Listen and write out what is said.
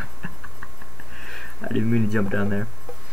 I didn't mean to jump down there.